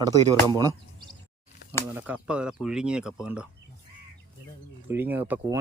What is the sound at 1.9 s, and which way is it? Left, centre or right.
Speech, centre.